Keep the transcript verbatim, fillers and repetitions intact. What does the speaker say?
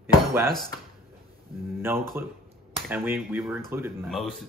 In the West, no clue. And we, we were included in that. Most.